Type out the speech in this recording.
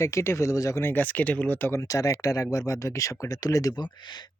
কেটে ফেলবো। যখন এই গাছ কেটে ফেলবো তখন চারা একটা রাখবার, বাদ বাকি সব কটা তুলে দিব।